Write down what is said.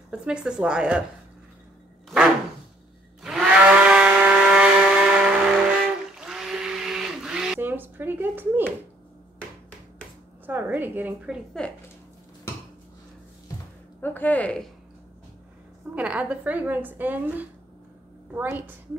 Let's mix this lye up. Seems pretty good to me. It's already getting pretty thick. Okay, I'm gonna add the fragrance in right